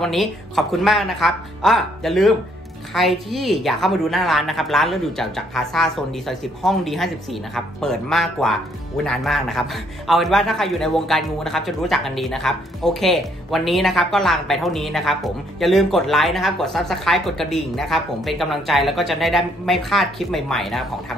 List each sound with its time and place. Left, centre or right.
0.0 s a man's voice: centre